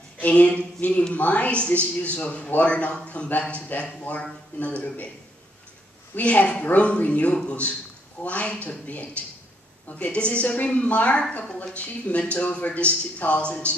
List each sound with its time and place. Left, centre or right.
0.2 s a man's voice: left
6.1 s a man's voice: left